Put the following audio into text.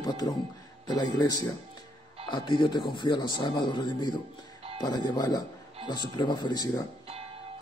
Patrón de la Iglesia, a ti Dios te confía las almas de los redimidos para llevarla a la suprema felicidad.